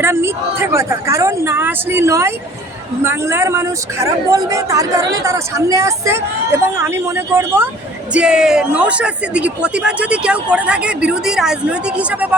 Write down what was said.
এটা মিথ্যে কথা, কারণ না আসলে নয়, বাংলার মানুষ খারাপ বলবে, তার কারণে তারা সামনে আসছে। এবং আমি মনে করব যে নওশাদ সিদ্দিকী প্রতিবাদ যদি কেউ করে থাকে বিরোধী রাজনৈতিক হিসাবে।